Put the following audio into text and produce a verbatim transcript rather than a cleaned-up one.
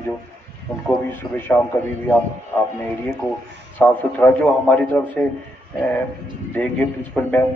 जो उनको भी सुबह शाम कभी भी आप अपने एरिए को साफ सुथरा जो हमारी तरफ से देंगे प्रिंसिपल मैम।